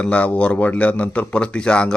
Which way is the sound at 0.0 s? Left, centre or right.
Left.